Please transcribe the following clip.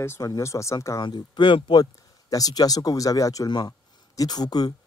79 60 42. Peu importe la situation que vous avez actuellement, dites-vous que